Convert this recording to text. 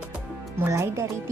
Mulai dari